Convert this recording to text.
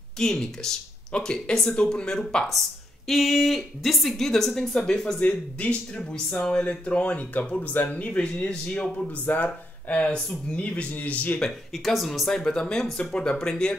Químicas. Ok, esse é o teu primeiro passo. E de seguida você tem que saber fazer distribuição eletrônica. Pode usar níveis de energia ou pode usar subníveis de energia. Bem, e caso não saiba também, você pode aprender.